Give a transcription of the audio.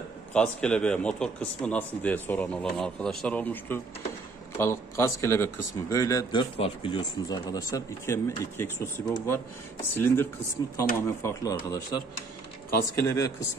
Gaz kelebeği motor kısmı nasıl diye soran olan arkadaşlar olmuştu. Gaz kelebek kısmı böyle 4 valf biliyorsunuz arkadaşlar. 2 emme 2 egzoz sibobu var. Silindir kısmı tamamen farklı arkadaşlar. Gaz kelebeği kısmı.